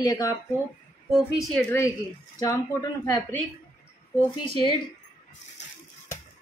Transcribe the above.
मिलेगा आपको, coffee shade रहेगी, जाम cotton fabric, coffee shade.